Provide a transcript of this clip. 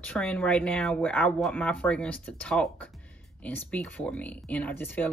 Trend right now where I want my fragrance to talk and speak for me, and I just fell